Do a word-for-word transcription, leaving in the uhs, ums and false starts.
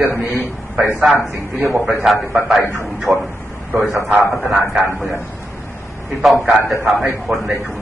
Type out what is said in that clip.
รื่องนี้ไปสร้างสิ่งที่เรียกว่าประชาธิปไตยชุมชน โดยสภาพัฒนาการเมือง ที่ต้องการจะทำให้คนในชุม